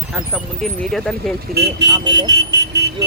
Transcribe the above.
ಅಂತ ಮುಂದಿನ ವೀಡಿಯೋದಲ್ಲಿ ಹೇಳ್ತೀನಿ. ಆಮೇಲೆ.